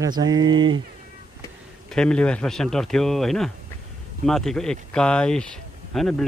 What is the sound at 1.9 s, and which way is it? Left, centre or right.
Speech, centre.